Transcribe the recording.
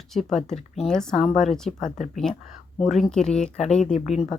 வச்சு பார்த்துருப்பீங்க, சாம்பார் வச்சு பார்த்துருப்பீங்க. முருங்கீரையை கடையுது எப்படின்னு.